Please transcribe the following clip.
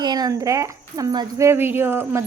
ಏನಂದರೆ ನಮ್ಮ ಮದುವೆ ವಿಡಿಯೋ.